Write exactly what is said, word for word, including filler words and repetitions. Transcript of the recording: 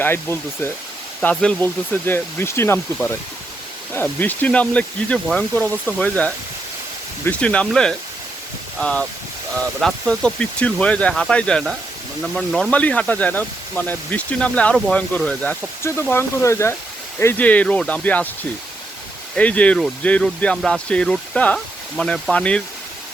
Guide বলতেছে, তাজেল বলতেছে যে বৃষ্টি নামতে পারে। হ্যাঁ, বৃষ্টি নামলে কি যে ভয়ঙ্কর অবস্থা হয়ে যায়। বৃষ্টি নামলে আহ, আহ, রাস্তা তো পিচ্ছিল হয়ে যায়, হাঁটাই যায় না, মানে নর্মালি হাঁটা যায় না, মানে বৃষ্টি নামলে আরও ভয়ঙ্কর হয়ে যায়। আর সবচেয়ে তো ভয়ঙ্কর হয়ে যায় এই যে এই রোড আমি আসছি, এই যে এই রোড, যে রোড দিয়ে আমরা আসছি, এই রোডটা মানে পানির।